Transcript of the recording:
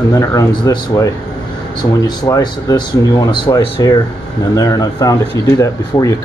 And then it runs this way. So when you slice it this one, you want to slice here and then there. And I found if you do that before you